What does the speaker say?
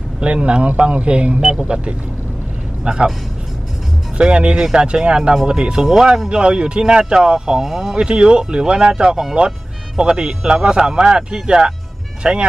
เล่นหนังฟังเพลงได้ปกติ นะครับ ซึ่งอันนี้คือการใช้งานตามปกติ สมมติว่าเราอยู่ที่หน้าจอของวิทยุ หรือว่าหน้าจอของรถปกติเราก็สามารถที่จะใช้งาน